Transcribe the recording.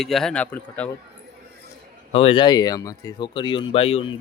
ગયા છે ને આપણે ફટાફટ હવે જઈએ આમાંથી છોકરીઓ ને બાઈઓ.